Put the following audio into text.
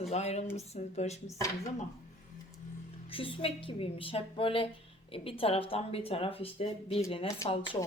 Ayrılmışsınız, barışmışsınız ama küsmek gibiymiş. Hep böyle bir taraftan bir taraf işte birine salça.